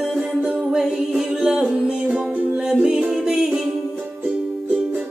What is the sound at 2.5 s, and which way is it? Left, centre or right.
Music, centre.